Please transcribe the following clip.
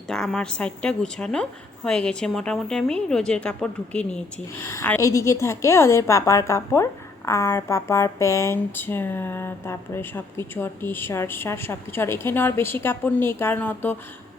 তো আমার সাইডটা গুছানো হয়ে গেছে, মোটামুটি আমি রোজের কাপড় ঢুকিয়ে নিয়েছি। আর এদিকে থাকে ওদের পাপার কাপড়, আর পাপার প্যান্ট, তারপরে সব কিছু, T shirt, shirt সব কিছু। আর এখানে আর বেশি কাপড় নেই, কারণ অত।